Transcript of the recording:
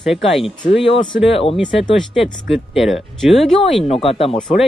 世界に通用するお店として作ってる。従業員の方もそれ